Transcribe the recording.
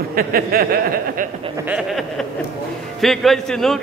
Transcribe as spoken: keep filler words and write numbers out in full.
Ficou de sinuca.